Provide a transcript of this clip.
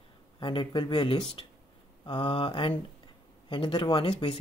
and it will be a list. And another one is basically